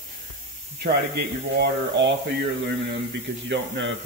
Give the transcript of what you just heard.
Try to get your water off of your aluminum because you don't know if